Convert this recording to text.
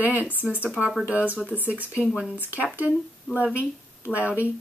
Dance Mr. Popper does with the six penguins, Captain, Lovey, Loudy,